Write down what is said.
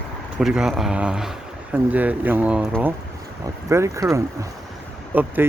우리가 현재 영어로 very current update.